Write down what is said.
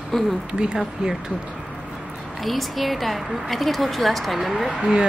We have here too. I use hair dye. I think I told you last time, remember? Yeah.